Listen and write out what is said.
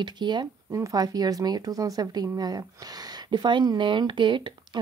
किया है इन 5 इयर्स में, ये 2017 में आया। Define NAND gate.